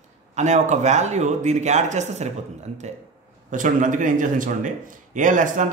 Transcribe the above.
అనే ఒక వాల్యూ దీనికి యాడ్ చేస్తే సరిపోతుంది, అంతే. సో చూడండి, అందుకని ఏం చేసాను చూడండి, ఏ లెస్ దాన్.